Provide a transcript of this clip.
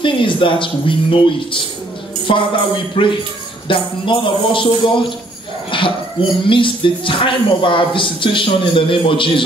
Thing is that we know it. Father, we pray that none of us, oh God, will miss the time of our visitation in the name of Jesus.